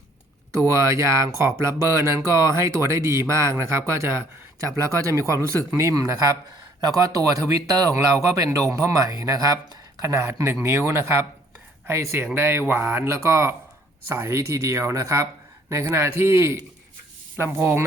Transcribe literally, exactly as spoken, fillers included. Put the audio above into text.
ตัวยางขอบ rubber นั้นก็ให้ตัวได้ดีมากนะครับ ก็จะจับแล้วก็จะมีความรู้สึกนิ่มนะครับ แล้วก็ตัว tweeter ของเราก็เป็นโดมผ้าไหมนะครับ ขนาด หนึ่ง นิ้วนะครับ ให้เสียงได้หวานแล้วก็ใสทีเดียวนะครับ ในขณะที่ ลำโพง